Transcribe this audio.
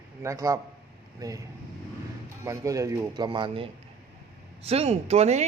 นะครับ นี่ มันก็จะอยู่ประมาณนี้ ซึ่งตัวนี้